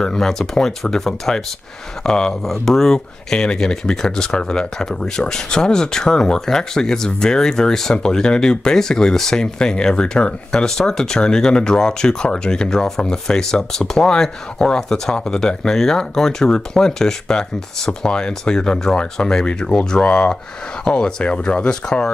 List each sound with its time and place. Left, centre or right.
0.0 s speech: centre